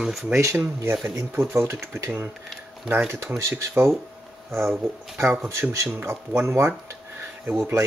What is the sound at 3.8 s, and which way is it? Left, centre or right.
Speech, right.